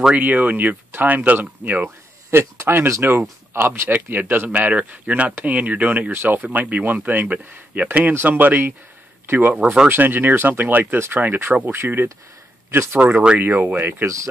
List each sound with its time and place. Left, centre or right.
0.1 s speech: right
9.6 s speech: centre
9.8 s speech: right
13.1 s speech: centre
13.4 s speech: right
14.0 s speech: right